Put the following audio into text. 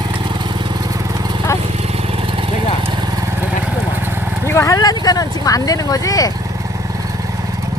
아, 내가 찍어봐. 이거 하려니까는 지금 안 되는 거지?